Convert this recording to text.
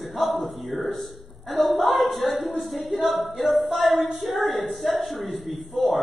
A couple of years. And Elijah, he was taken up in a fiery chariot centuries before.